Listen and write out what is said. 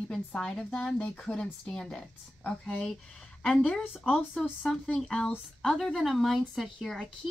Inside of them, they couldn't stand it, okay? And there's also something else other than a mindset here. I keep